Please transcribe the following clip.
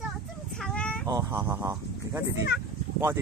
这么长啊！哦，好好好，你看弟弟，哇，弟。